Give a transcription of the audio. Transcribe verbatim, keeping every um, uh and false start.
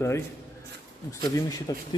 Tutaj ustawimy się tak.